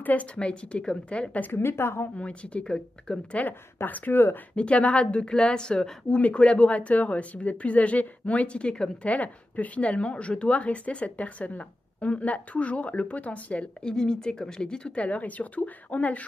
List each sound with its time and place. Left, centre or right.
0.0 s speech: left
1.4 s a woman's voice: left
2.1 s speech: left
3.8 s speech: left
4.6 s speech: left
9.0 s speech: left
13.8 s speech: centre